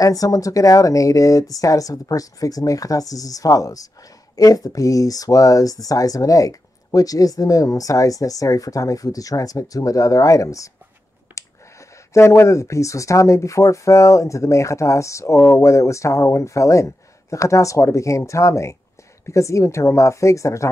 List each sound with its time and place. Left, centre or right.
0.0 s speech: left
12.1 s speech: left